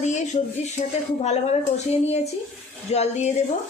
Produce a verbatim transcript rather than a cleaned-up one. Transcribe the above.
দিয়ে সবজির সাথে খুব ভালোভাবে কষিয়ে নিয়েছি, জল দিয়ে দেব।